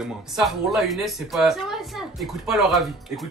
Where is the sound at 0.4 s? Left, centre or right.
Centre.